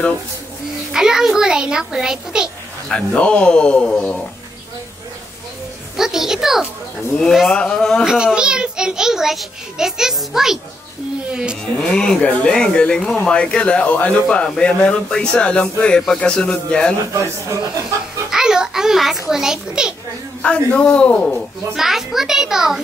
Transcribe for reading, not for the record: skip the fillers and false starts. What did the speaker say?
Ano ang gulay na kulay puti? Ano? Puti ito. Wow! It means in English, this is white. Galing, galing mo, Michael, ha? O ano pa? Meron pa isa, alam ko eh, pagkasunod niyan. Ano ang mas kulay puti? Ano? Mashed potato.